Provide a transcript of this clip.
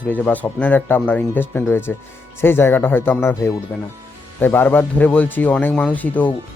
রয়েছে বা স্বপ্নের একটা আপনার ইনভেস্টমেন্ট রয়েছে, সেই জায়গাটা হয়তো আপনার হয়ে উঠবে না। তাই বারবার ধরে বলছি, অনেক মানুষই তো।